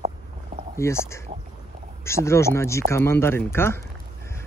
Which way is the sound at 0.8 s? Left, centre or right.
Centre.